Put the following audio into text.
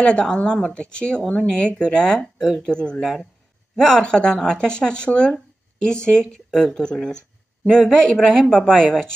Hələ də anlamırdı ki, onu nəyə görə öldürürlər. Və arxadan atəş açılır, İzik öldürülür. Növbə İbrahim Babayevə.